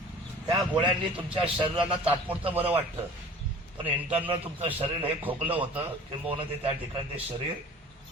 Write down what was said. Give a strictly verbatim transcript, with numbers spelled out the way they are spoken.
त्या गोळ्यांनी तुमच्या शरीराला तात्पुरतं बरं वाटतं, पण इंटरनल तुमचं शरीर हे खोकलं होतं, किंबहुना ते त्या ठिकाणी ते शरीर.